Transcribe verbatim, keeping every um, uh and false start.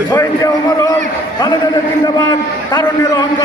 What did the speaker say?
শহীদ জিয়া অমর হোক, খালেদা জিয়া জিন্দাবাদ, তারুণ্যের অহংকার।